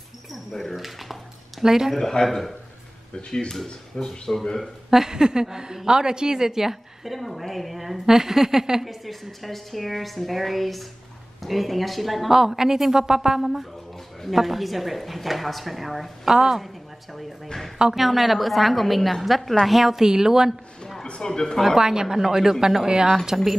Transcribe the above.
Later. Later. I had to hide the cheeses. Those are so good. Oh, the cheese it, yeah. Put them away, man. Chris, there's some toast here, some berries. Anything else you'd like, Mom? Oh, anything for Papa, Mama? No, he's over at their house for an hour. If Oh. there's anything left, he'll eat it later. Ok, hôm nay là bữa sáng của mình nè, rất là healthy luôn. It's so difficult. Hôm qua nhà bà nội được bà nội chuẩn bị.